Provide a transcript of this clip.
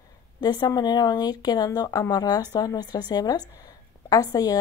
De esta manera van a ir quedando amarradas todas nuestras hebras hasta llegar.